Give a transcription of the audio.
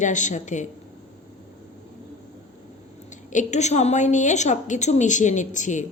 সাথে। একটু সময় নিয়ে সব কিছু মিশিয়ে নিচ্ছি।